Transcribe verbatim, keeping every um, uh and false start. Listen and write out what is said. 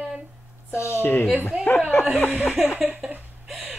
So Shame. Is there a